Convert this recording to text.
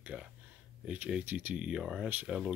Guy. Hatterslough.